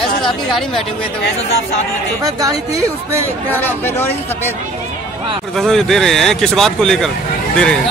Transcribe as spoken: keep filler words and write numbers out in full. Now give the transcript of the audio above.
ऐसे साहब की गाड़ी में बैठे हुए थे, ऐसे साहब साथ में थे। सफेद गाड़ी थी, उस पर सफेद। प्रदर्शन दे रहे हैं, किस बात को लेकर दे रहे हैं?